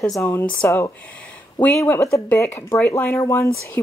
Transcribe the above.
His own. So we went with the Bic Briteliner ones. He